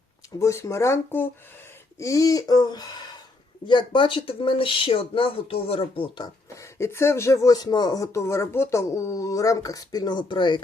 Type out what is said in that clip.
8 ранку. І, як бачите, в мене ще одна готова робота. І це вже восьма готова робота у рамках спільного проєкту.